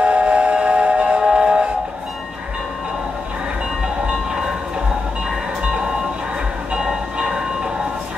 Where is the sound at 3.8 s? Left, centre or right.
Centre.